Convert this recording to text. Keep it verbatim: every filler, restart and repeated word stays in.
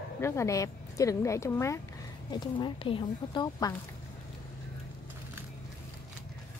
Rất là đẹp, chứ đừng để trong mát. Để trong mát thì không có tốt bằng.